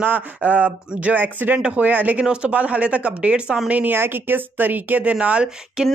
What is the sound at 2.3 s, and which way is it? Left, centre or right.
Speech, right.